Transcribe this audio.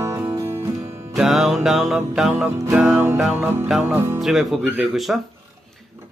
Down down up down up down down up down up, 3/4 beat रहेको छ।